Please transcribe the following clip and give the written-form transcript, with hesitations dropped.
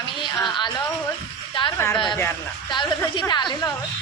आम्ही आलो आहोत स्टार बाजार. बाजारला. स्टार बाजारच्या इथे आलेलो आहोत.